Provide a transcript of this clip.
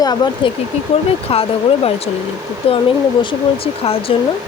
আবার থেকে কী করবে, খাওয়া দাওয়া করে বাড়ি চলে যেত। তো আমি এখানে বসে পড়েছি খাওয়ার জন্য।